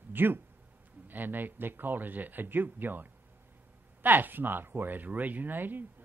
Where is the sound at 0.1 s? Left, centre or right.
Right.